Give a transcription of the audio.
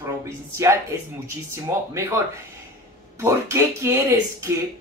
Provincial es muchísimo mejor. ¿Por qué quieres que